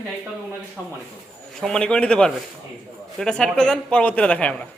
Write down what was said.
নাই, তবে ওনাকে সম্মান করবো। সম্মানী করে নিতে পারবে। তো এটা সেট করে দেন, পরবর্তীতে দেখাই আমরা।